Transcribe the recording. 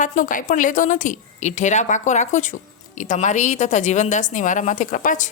હાથનું કાંઈ પણ લેતો નથી. એ ઠેરા પાકો રાખું છું. એ તમારી તથા જીવનદાસની મારા માથે કૃપા છે.